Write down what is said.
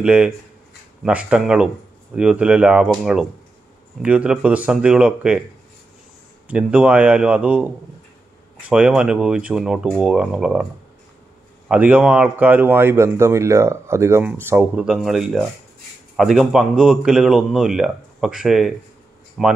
നഷ്ടങ്ങളും ജീവിതത്തിലെ ലാഭങ്ങളും ജീവിതത്തിലെ പ്രതിസന്ധികളൊക്കെ എന്തുമായാലും അത് സ്വയം അനുഭവിച്ച് മുന്നോട്ട് പോവുക എന്നുള്ളതാണ്. അധികം ആൾക്കാരുമായി ബന്ധമില്ല, അധികം സൗഹൃദങ്ങളില്ല, അധികം പങ്കുവെക്കലുകളൊന്നുമില്ല. പക്ഷേ.